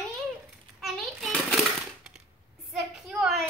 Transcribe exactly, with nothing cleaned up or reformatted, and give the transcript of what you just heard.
Any, anything to secure.